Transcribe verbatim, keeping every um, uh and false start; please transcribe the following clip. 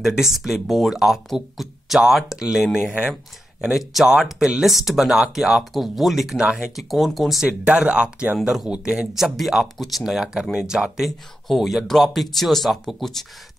The display board. आपको कुछ chart लेने हैं, यानी चार्ट पे लिस्ट बना के आपको वो लिखना है कि कौन कौन से डर आपके अंदर होते हैं जब भी आप कुछ नया करने जाते हो, या ड्रॉ पिक्चर्स, आपको कुछ।